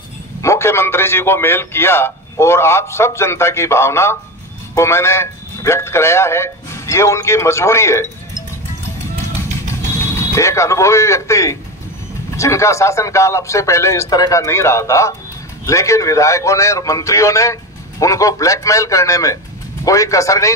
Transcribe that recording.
मुख्यमंत्री जी को मेल किया और आप सब जनता की भावना को मैंने व्यक्त कराया है। ये उनकी मजबूरी है। एक अनुभवी व्यक्ति जिनका शासनकाल अब से पहले इस तरह का नहीं रहा था, लेकिन विधायकों ने और मंत्रियों ने उनको ब्लैकमेल करने में कोई कसर नहीं।